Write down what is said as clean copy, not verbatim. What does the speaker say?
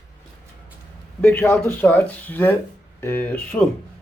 5-6 saat size su.